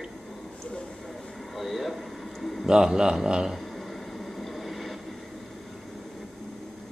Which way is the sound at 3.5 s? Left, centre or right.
Centre.